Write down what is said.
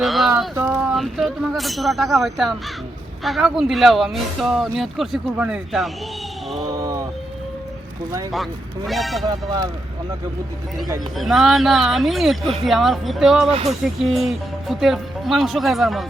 বাবা, তো আমি তো তোমার কাছে থোড়া টাকা হইতাম, টাকা কোন দিলাও? আমি তো নিয়ত করছি কুরবানি দিতাম। ও, কুরবানি তুমি নিয়ত করছো না তোমার অন্য কেউ বুদ্ধি টুদ্ধি শিখাই দিছে? না না, আমি নিয়ত করছি। আমার ফুতেও আবার করছে কি, ফুতের মাংস খাইবার মন।